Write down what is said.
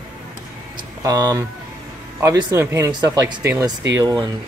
Obviously when painting stuff like stainless steel and